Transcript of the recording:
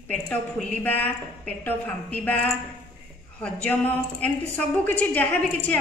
ପେଟ ଫୁଲିବା, ପେଟ ଫାମ୍ପିବା, ହଜମ, ଏମିତି ସବୁ କିଛି ଯାହା ବି କିଛି।